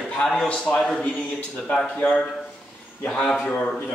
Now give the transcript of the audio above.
Patio slider leading into the backyard. You have your,